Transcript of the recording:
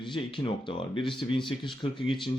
iki nokta var. Birisi 1840'ı geçince.